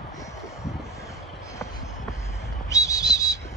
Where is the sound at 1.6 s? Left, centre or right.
Centre.